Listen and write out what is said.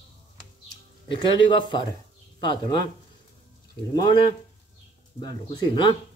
E che lo dico a fare? Fatelo, eh? Il limone, bello così, no?